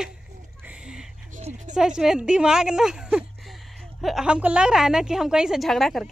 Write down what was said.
सच में दिमाग ना हमको लग रहा है ना कि हम कहीं से झगड़ा करके।